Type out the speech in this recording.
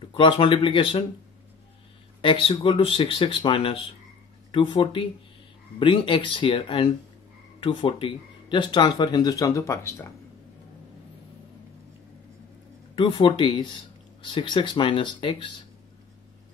Cross multiplication, x equal to 6x minus 240, bring x here and 240, just transfer Hindustan to Pakistan. 240 is 6x minus x.